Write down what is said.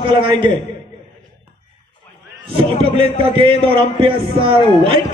लगाएंगे। Short of length का गेंद और umpire sir wide.